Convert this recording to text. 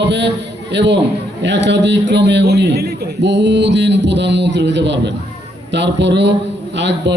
হবে এবং একাধিক ক্রমে উনি বহুদিন প্রধানমন্ত্রী হইতে পারবেন। তারপরেও।